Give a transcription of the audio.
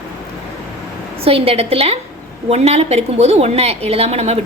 So இந்த இடத்துல ஒன்றால் பெருக்கும்போது ஒன்றை எழுதாமல் நம்ம.